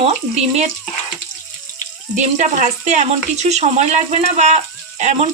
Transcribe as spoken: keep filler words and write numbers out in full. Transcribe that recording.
ডিমের ডিমটা ভাজতে এমন কিছু সময় লাগবে না বা এমন।